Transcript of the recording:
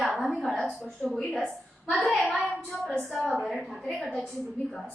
आगामी काळात स्पष्ट होईलच. मात्र एमआयएमच्या प्रस्तावावर ठाकरे गटाची भूमिका.